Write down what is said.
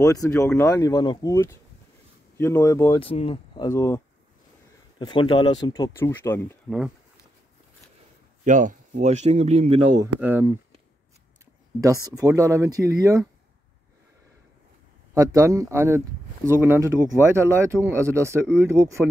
Bolzen sind die Originalen, die waren noch gut. Hier neue Bolzen, also der Frontlader ist im Top-Zustand. Ne? Ja, wo war ich stehen geblieben? Genau. Das Frontladerventil hier hat dann eine sogenannte Druckweiterleitung, also dass der Öldruck von